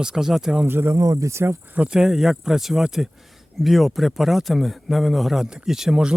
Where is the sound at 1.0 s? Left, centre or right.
Right.